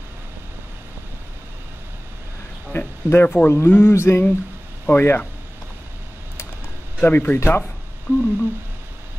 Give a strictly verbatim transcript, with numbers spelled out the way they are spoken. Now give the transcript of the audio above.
Therefore losing, oh yeah, that'd be pretty tough.